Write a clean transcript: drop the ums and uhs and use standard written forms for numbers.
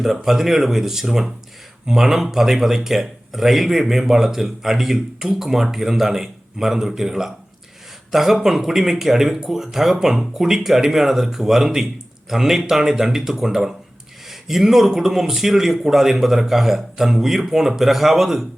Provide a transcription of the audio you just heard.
என்ற 17 வயது சிறுவன் மனம் பதை பதைக்க ரயில்வே மேம்பாலத்தில் அடியில் தூக்கு மாட்டி இருந்தானே, மறந்துவிட்டீர்களா? தகப்பன் குடிக்கு அடிமையானதற்கு வருந்தி தன்னைத்தானே தண்டித்துக் கொண்டவன். இன்னொரு குடும்பம் சீரழியக்கூடாது என்பதற்காக தன் உயிர் போன பிறகாவது